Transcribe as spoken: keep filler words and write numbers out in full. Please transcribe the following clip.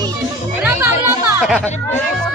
Wala pa, wala pa.